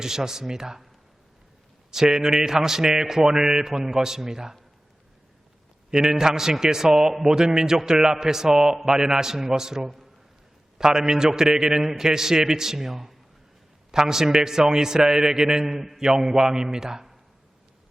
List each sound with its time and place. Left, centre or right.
0.0 s a man's voice: centre
1.9 s a man's voice: centre
5.9 s a man's voice: centre